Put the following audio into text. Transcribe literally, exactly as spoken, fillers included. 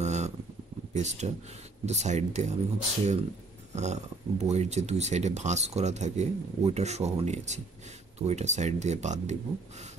পেজটা, কিন্তু সাইড দিয়ে আমি হচ্ছে বইয়ের যে দুই সাইডে ভাঁজ করা থাকে ওইটা সহ নিয়েছি, তো ওইটা সাইড দিয়ে বাদ দিব।